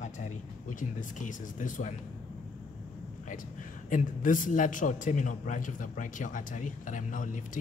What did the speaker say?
Artery, which in this case is this one, right? And this lateral terminal branch of the brachial artery that I'm now lifting.